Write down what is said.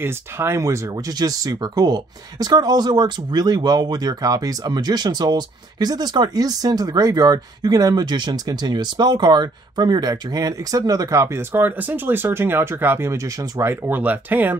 is Time Wizard, which is just super cool. This card also works really well with your copies of Magician Souls, because if this card is sent to the graveyard, you can add Magician's continuous spell card from your deck to your hand, except another copy of this card, essentially searching out your copy of Magician's right or left hand.